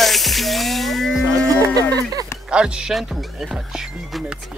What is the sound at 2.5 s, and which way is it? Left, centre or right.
Speech, centre.